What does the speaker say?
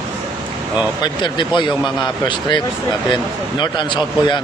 Oh, 5:30 po yung mga first trip natin. North and South po yan.